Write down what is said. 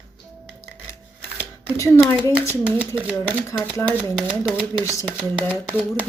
Bütün aile için niyet ediyorum. Kartlar beni doğru bir şekilde, doğru